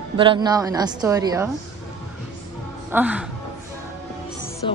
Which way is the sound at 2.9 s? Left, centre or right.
Centre.